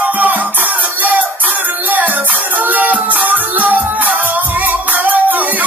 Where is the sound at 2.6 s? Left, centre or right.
Right.